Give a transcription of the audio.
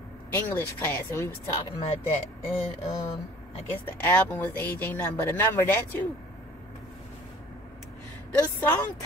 English class, and we was talking about that. And I guess the album was Age Ain't Nothing But a Number, that too. The song